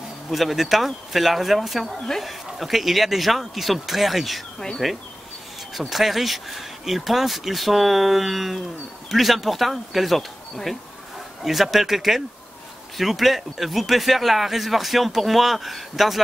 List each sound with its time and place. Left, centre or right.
0.3 s speech: centre